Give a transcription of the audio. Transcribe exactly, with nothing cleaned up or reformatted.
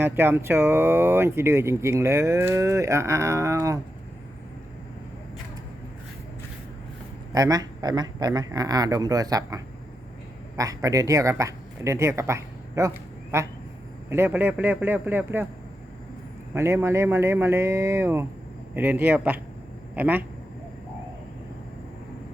จอมโชนขี้ดื้อจริง ๆ เลยอ้าวไปไหมไปไหมไปไหมอ้าวดมโทรศัพท์อ่ะ ไปไปเดินเที่ยวกันไปไปเดินเที่ยวกันไปเร็วไป ไปเร็วไปเร็วไปเร็วไปเร็วไปเร็วไปเร็ว มาเร็วมาเร็วมาเร็วมาเร็วไปเดินเที่ยวไป ไปไหม